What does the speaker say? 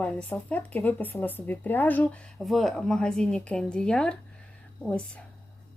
Салфетки, виписала собі пряжу в магазині Candy Yarn. Ось.